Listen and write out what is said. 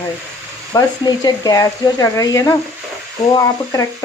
है। बस नीचे गैस जो चल रही है ना, वो आप करेक्ट।